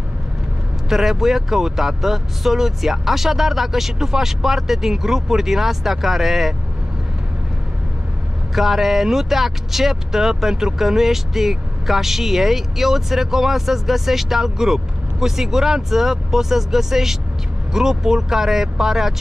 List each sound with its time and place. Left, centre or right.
0.8 s speech: centre
8.5 s speech: centre